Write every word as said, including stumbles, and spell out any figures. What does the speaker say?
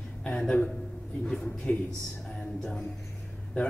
And they were in different keys, and um, they were